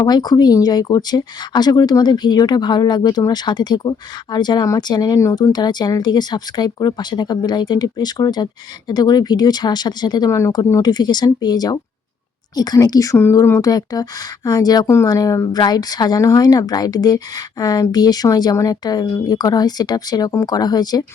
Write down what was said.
সবাই খুবই এনজয় করছে। আশা করি তোমাদের ভিডিওটা ভালো লাগবে, তোমরা সাথে থেকো। আর যারা আমার চ্যানেলে নতুন তারা চ্যানেলটিকে সাবস্ক্রাইব করে পাশে থাকা বেল আইকনটি প্রেস করো, যাতে করে ভিডিও ছাড়ার সাথে সাথে তোমরা নোটিফিকেশান পেয়ে যাও। এখানে কি সুন্দর মতো একটা যেরকম মানে ব্রাইড সাজানো হয় না, ব্রাইডদের বিয়ের সময় যেমন একটা ইয়ে করা হয় সেট আপ, সেরকম করা হয়েছে।